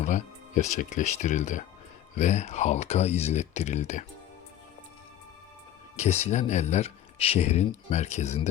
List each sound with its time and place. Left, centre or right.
0.0 s speech: left
6.0 s speech: left